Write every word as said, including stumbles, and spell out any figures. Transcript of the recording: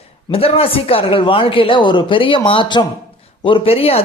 மிதுனராசிக்காரர்கள் வாழ்க்கையில் ஒரு பெரிய மாற்றம், ஒரு பெரிய.